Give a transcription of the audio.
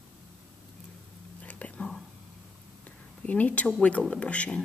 A little bit more. But you need to wiggle the brush in.